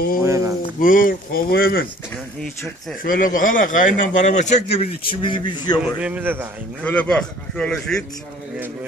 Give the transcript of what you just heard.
Buyur, kovboy hemen. Lan iyi çekti. Şöyle bak hala kayından beraber çek de biz ikimizi bir şey yok. Gözlüğümü de takayım lan. Şöyle bak, şöyle şey et.